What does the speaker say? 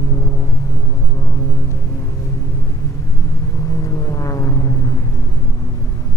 (no speech)